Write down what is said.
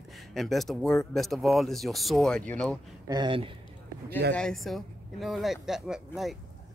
And best of all is your sword, you know. And yeah, guys, so you know, like that, like.